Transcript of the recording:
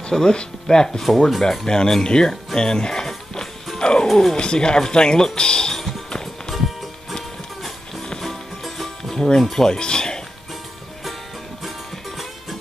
So let's back the Ford back down in here and oh, see how everything looks with her in place.